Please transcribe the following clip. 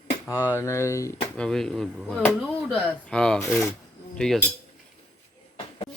হ্যাঁ, না, এইভাবেই উঠবো। হ্যাঁ, এই ঠিক আছে।